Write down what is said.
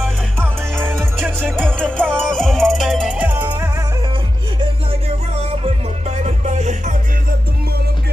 I be in the kitchen cooking pies with my baby, yeah. And I get robbed with my baby, baby. I just left the mall, I'm